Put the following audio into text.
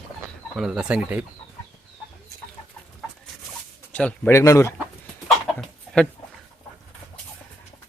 మన రసంగి టైప్. చల్ బయటకు నడువురు. హట్.